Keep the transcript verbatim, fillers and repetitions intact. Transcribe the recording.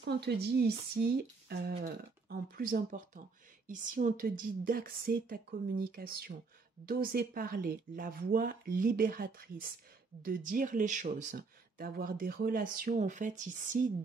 On te dit ici, euh, en plus important, ici on te dit d'axer ta communication, d'oser parler, la voix libératrice, de dire les choses, d'avoir des relations en fait ici.